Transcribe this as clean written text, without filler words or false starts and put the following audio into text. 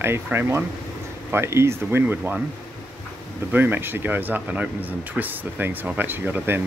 A-frame one. If I ease the windward one, the boom actually goes up and opens and twists the thing, so I've actually got to then